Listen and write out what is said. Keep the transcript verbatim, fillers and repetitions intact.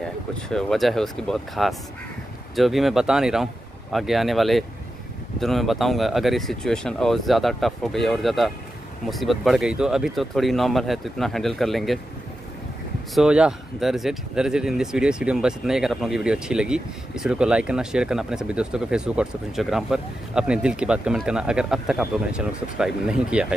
कुछ वजह है उसकी बहुत ख़ास, जो भी मैं बता नहीं रहा हूँ, आगे आने वाले दिनों में बताऊँगा। अगर ये सिचुएशन और ज़्यादा टफ हो गई और ज़्यादा मुसीबत बढ़ गई तो, अभी तो थोड़ी नॉर्मल है तो इतना हैंडल कर लेंगे। So yeah that is it, that is it in this video. इस वीडियो में बस इतना ही। अगर आप लोगों की वीडियो अच्छी लगी, इस वीडियो को लाइक करना, शेयर करना अपने सभी दोस्तों को फेसबुक, व्हाट्सएप, इंस्टाग्राम पर, अपने दिल की बात कमेंट करना। अगर अब तक आप लोगों ने चैनल को सब्सक्राइब नहीं किया है।